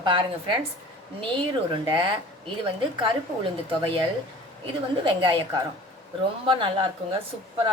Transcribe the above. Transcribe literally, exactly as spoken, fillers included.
பாருங்கள் ஃப்ரெண்ட்ஸ், நீர் உருண்டை, இது வந்து கருப்பு உளுந்து துவையல், இது வந்து வெங்காயக்காரம். ரொம்ப நல்லா இருக்குங்க, சூப்பராக.